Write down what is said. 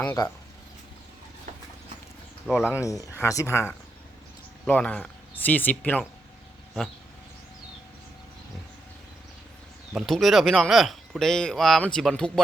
งก็ ล้อหลังนี่55ล้อหน้า40พี่น้อง นะ บรรทุกได้เด้อพี่น้องเด้อผู้ใดว่ามันสิบรรทุกบ่